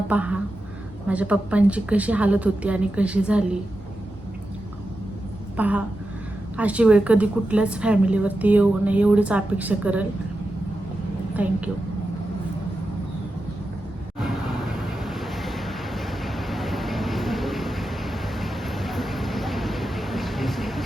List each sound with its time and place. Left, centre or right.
0.1 s a woman's voice: centre
5.5 s a woman's voice: centre
11.4 s a woman's voice: centre
14.3 s vehicle: centre